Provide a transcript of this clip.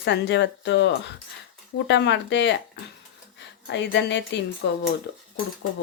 ಸಂಜೆ ಹೊತ್ತು ಊಟ ಮಾಡದೆ ಇದನ್ನೇ ತಿನ್ಕೋಬೋದು, ಕುಡ್ಕೋಬೋದು.